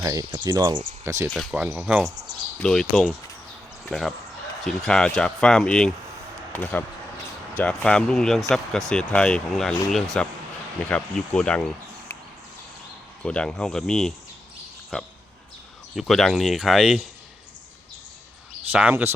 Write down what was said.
ให้กับพี่น้องเกษตรกรของเฮา โดยตรง นะครับ สินค้าจากฟาร์มเอง นะครับ จากฟาร์มรุ่งเรืองทรัพย์เกษตรไทยของร้านรุ่งเรืองทรัพย์นะครับอยู่โกดัง โกดังเฮากับมี ครับ อยู่โกดังนี่ขาย สามกระส